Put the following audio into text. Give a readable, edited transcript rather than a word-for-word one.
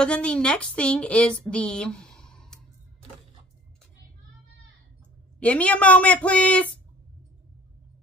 So then the next thing is the, give me a moment, please.